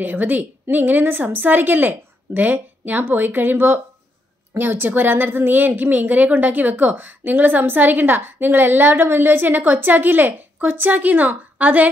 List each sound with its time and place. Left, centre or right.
0.0 s a woman's voice: right